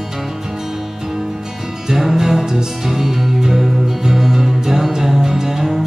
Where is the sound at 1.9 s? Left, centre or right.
Centre.